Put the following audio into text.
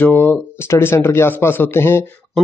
जो study centre के आसपास होते हैं।